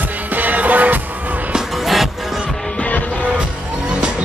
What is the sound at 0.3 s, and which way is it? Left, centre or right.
Music, right.